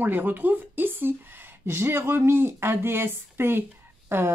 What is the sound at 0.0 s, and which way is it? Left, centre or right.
Speech, right.